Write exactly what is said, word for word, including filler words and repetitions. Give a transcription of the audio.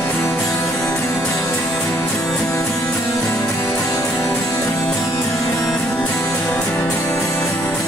(no speech)